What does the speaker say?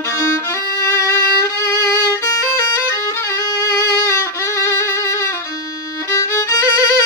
(no speech)